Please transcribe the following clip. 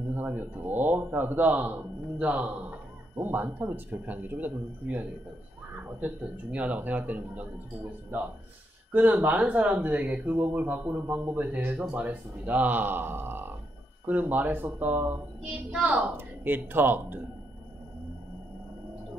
있는 사람이었고. 자, 그 다음 문장. 너무 많다, 그치? 별표하는 게. 좀 이따 좀 줄여야 되겠다, 그치? 어쨌든 중요하다고 생각되는 문장들 짚어보겠습니다. 그는 많은 사람들에게 그 몸을 바꾸는 방법에 대해서 말했습니다. 그는 말했었다. He talked. He talked.